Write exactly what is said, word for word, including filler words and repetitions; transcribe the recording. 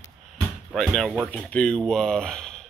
Right now I'm working through uh,